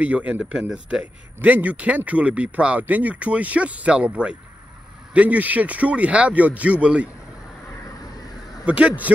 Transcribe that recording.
Be your Independence Day. Then you can truly be proud. Then you truly should celebrate. Then you should truly have your jubilee. Forget.